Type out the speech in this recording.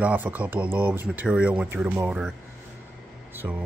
Off a couple of lobes, material went through the motor. So